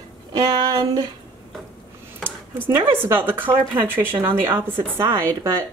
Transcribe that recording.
And I was nervous about the color penetration on the opposite side, but